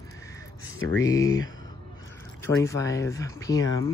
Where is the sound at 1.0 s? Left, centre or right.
Centre.